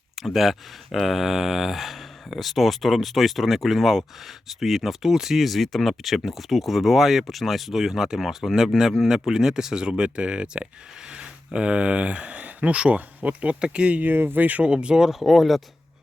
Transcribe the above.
Де з тої сторони колінвал стоїть на втулці, звідти на підшипнику. Втулку вибиває, починає сюди гнати масло. Не полінитися зробити цей. Ну що, от такий вийшов обзор, огляд.